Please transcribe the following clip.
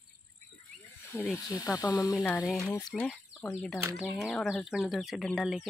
ये देखिए papa mummy ला रहे हैं इसमें और ये डाल रहे हैं, और हस्बैंड उधर से डंडा लेके।